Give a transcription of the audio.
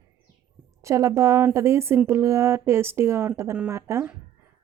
చాలా బాగుంటుంది, సింపుల్గా టేస్టీగా ఉంటుంది అన్నమాట.